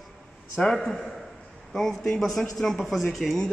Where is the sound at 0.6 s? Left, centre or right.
Centre.